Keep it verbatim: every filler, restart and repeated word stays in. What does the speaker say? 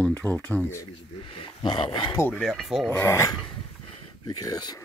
Than twelve tonnes. Yeah, it is a bit. Oh, well. Pulled it out before. So. Oh, who cares?